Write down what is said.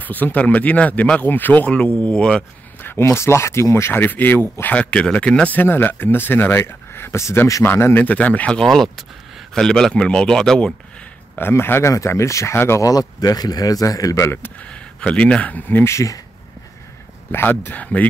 في سنتر المدينة دماغهم شغل ومصلحتي ومش عارف إيه وحاجات كده، لكن الناس هنا لا، الناس هنا رايقة. بس ده مش معناه ان انت تعمل حاجة غلط، خلي بالك من الموضوع دون. اهم حاجة ما تعملش حاجة غلط داخل هذا البلد. خلينا نمشي لحد ما يجي.